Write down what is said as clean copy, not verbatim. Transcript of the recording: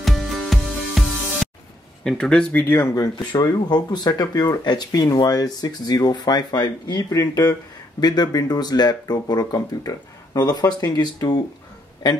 In today's video, I'm going to show you how to set up your HP Envy 6055 ePrinter with a Windows laptop or a computer. Now the first thing is to enter